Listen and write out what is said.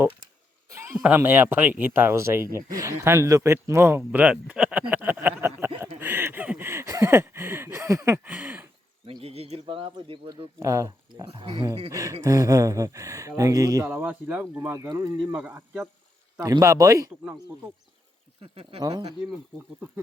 Mamaya pakikita ko sa inyo. Ang lupit mo, Brad. Nanggigigil pa nga po, di po daw po. Ah. Kalahin mo, dalawa sila gumagano, hindi makaakyat. Yung baboy? Putok ng putok. Oh. Hindi mo puputok.